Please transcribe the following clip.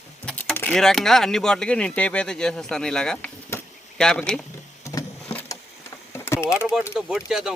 ఈ రకంగా అన్ని బాటిల్కి నేను టేప్ అయితే చేసేస్తాను ఇలాగా క్యాప్కి. వాటర్ బాటిల్తో బోట్ చేద్దాం.